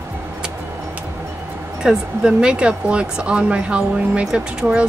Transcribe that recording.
Because the makeup looks on my Halloween makeup tutorials